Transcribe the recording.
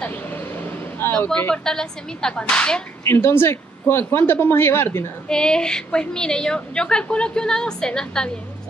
Está bien. Yo puedo cortar la semita cuando quiera. Entonces, ¿cuánto vamos a llevar, Tina? Pues mire, yo calculo que una docena está bien.